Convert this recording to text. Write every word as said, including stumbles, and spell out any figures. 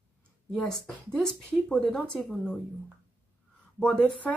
Yes, these people, they don't even know you, but they felt.